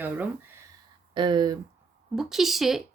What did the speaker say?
Bu kişi.